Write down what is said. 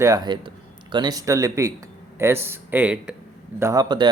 आहेत. कनिष्ठ लिपिक S8 10 पदे.